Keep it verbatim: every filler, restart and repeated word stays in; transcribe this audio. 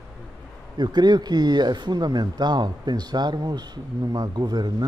Eu creio que é fundamental pensarmos numa governança.